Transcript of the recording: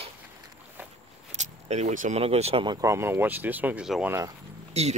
Anyways, I'm gonna go inside my car. I'm gonna watch this one because I wanna eat.